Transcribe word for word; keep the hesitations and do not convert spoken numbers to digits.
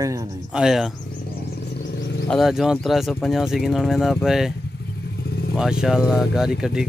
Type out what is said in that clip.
आया। अदा जवान त्रै सौ पंजासी गिनण वेंदा पे। माशाअल्लाह गाड़ी कड्ढी।